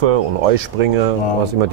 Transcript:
Und eispringe, du hast immer